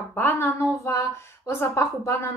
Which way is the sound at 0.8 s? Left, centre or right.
Left.